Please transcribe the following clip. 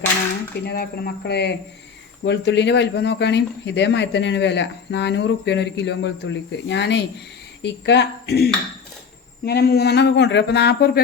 കാണാൻ. പിന്നെ ഇതാക്കണം മക്കളെ, വെളുത്തുള്ളിന്റെ വലിപ്പം നോക്കുകയാണെങ്കിൽ ഇതേമാതിരി തന്നെയാണ് വില. 400 റുപ്യാണ് ഒരു കിലോ വെളുത്തുള്ളിക്ക്. ഞാനേ ഇക്ക ഇങ്ങനെ മൂന്നെണ്ണമൊക്കെ കൊണ്ടുവരും. അപ്പോൾ 40 റുപ്യ.